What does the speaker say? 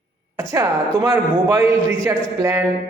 আচ্ছা, তোমার mobile recharge plan.